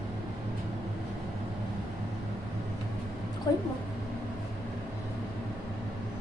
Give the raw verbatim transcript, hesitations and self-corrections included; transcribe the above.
Koyayım mı?